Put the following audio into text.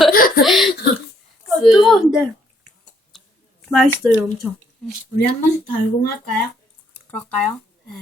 뜨거운데 맛있어요, 엄청. 우리 한 번씩 달공할까요? 그럴까요?